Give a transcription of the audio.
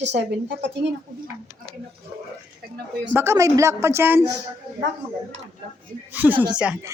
7 ka, patingin ako din. Baka may black pa dyan. Black maganda. Isa.